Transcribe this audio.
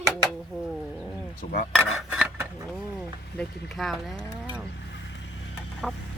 โอ้โห สุกแล้ว โอ้ได้กินข้าวแล้ว ป๊อป.